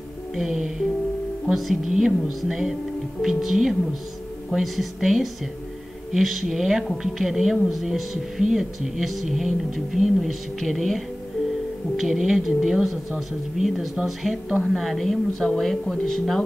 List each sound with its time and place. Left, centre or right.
0.4 s a woman's voice: centre
12.0 s a woman's voice: centre